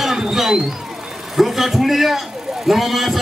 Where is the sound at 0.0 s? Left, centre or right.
Centre.